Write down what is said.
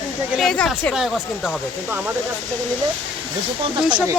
পেয়ে যাচ্ছেন। 400 টাকা গজ কিনতে হবে, কিন্তু আমাদের কাছ থেকে নিলে 250 টাকা।